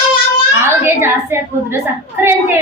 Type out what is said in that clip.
ಹಾಲ್ಗೆ ಜಾಸ್ತಿ ಹಾಕಿದ್ರೆ ಸಕ್ಕರೆ ಅಂತ.